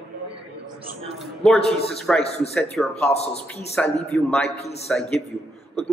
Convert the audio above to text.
Lord Jesus Christ, who said to your apostles, "Peace I leave you, my peace I give you." Look